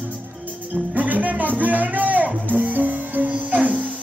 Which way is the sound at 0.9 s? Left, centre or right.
Right.